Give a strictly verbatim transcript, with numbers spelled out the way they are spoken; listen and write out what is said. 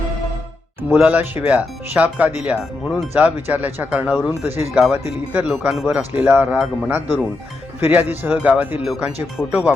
मुलाला शिव्या शाप का दिल्या म्हणून जाब विचारल्याच्या कारणावरून तसेच गावातील इतर लोकांवर असलेला राग मनात धरून फिर्यादीसह गावातील लोकांचे फोटो.